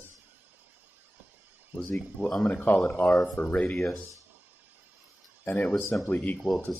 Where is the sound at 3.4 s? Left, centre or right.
Left.